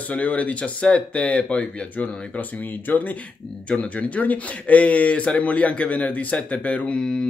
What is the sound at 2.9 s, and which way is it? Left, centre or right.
Speech, left.